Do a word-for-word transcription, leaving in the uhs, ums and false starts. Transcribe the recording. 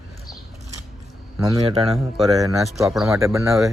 Mummy અટાણે શું કરે? નાસ્તો આપણા માટે બનાવે.